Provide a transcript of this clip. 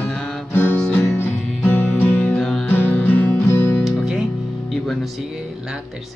Palabras de vida. Ok, y bueno, sigue la tercera.